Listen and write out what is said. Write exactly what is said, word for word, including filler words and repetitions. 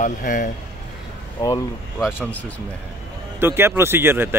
दाल हैं, all ration इसमें है। तो क्या प्रोसीजर रहता है?